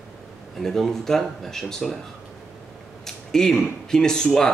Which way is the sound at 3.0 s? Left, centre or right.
Centre.